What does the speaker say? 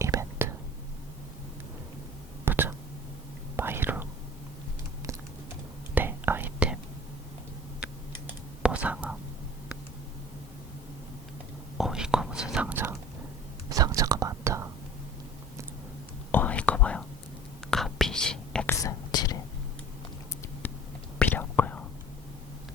이벤트 보자. 마이룸 내 아이템 보상함. 이거 무슨 상자? 상자가 많다. 이거 봐요. 카피시 X7 필요 없고요.